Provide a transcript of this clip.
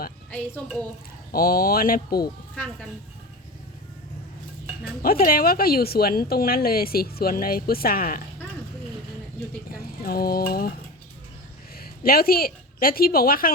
ไอ้ส้มโอ อ๋อนั่นปลูก ข้างกัน น้ำ อ๋อแสดงว่าก็อยู่สวนตรงนั้นเลยสิสวนในพุทรา ก็อยู่นั่นแหละอยู่ติดกัน อ๋อแล้วที่บอกว่าข้าง